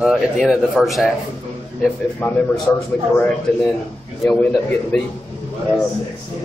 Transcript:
At the end of the first half, if my memory serves me correct, and then we end up getting beat.